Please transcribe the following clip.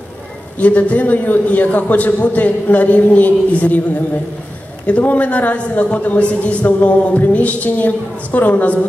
Є дитиною і яка хоче бути на рівні із рівними. І тому ми наразі знаходимося дійсно в новому приміщенні. Скоро у нас буде.